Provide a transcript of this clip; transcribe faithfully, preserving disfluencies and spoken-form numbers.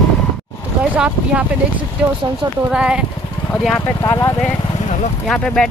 तो गाइस आप यहाँ पे देख सकते हो सनसेट हो रहा है और यहाँ पे तालाब है, यहाँ पे बैठ।